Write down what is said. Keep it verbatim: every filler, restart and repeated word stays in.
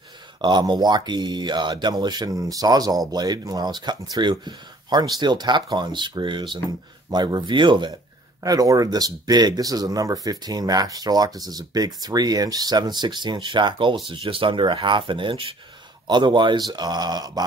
uh, Milwaukee uh, Demolition Sawzall blade when I was cutting through hardened steel Tapcon screws and my review of it. I had ordered this big, this is a number fifteen Master Lock. This is a big three inch, seven sixteenths shackle. This is just under a half an inch. Otherwise, uh, about